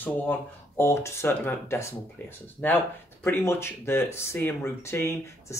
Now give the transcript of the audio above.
So on, or to a certain amount of decimal places. Now, it's pretty much the same routine, it's the